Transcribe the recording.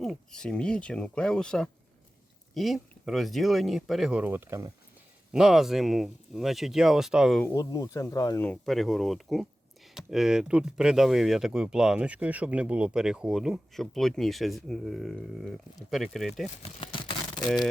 Ну, сім'ї чи нуклеуса, і розділені перегородками. На зиму, значить, я оставив одну центральну перегородку. Тут придавив я такою планочкою, щоб не було переходу, щоб плотніше перекрити.